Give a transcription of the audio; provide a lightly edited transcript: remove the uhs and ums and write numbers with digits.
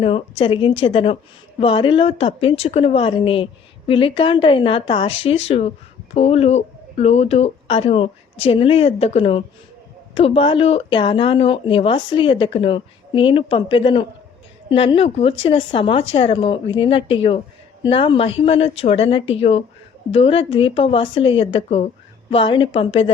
జరిగించెదను. వారిలో తప్పించుకుని వారిని విలుకాండ్రైన తార్షీషు, పూలు, లూదు అను జనుల యొద్దకును, తుబాలు, యానాను నివాసుల యొద్దకును నేను పంపెదను. నన్ను గూర్చిన సమాచారము వినినట్టియు నా మహిమను చూడనట్టియు దూర ద్వీపవాసుల యొద్దకు వారిని పంపెదను.